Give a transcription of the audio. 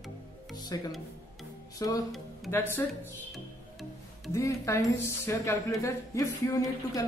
Second. So that's it. The time is here calculated. If you need to